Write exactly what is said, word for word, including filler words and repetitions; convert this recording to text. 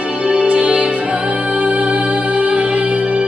Divine.